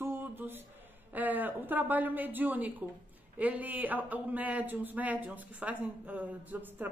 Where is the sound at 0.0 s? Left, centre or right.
Right.